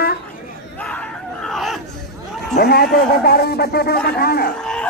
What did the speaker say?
بنا تي زرداري بچي پيو پٺاڻ.